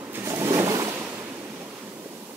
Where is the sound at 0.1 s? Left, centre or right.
Right.